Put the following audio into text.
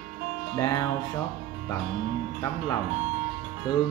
Đau xót tận tấm lòng thương.